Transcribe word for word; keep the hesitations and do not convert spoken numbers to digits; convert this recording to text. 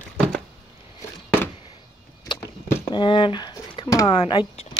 Man, come on. I,